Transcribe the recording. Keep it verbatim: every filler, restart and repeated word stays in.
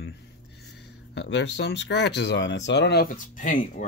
There's some scratches on it, so I don't know if it's paint work.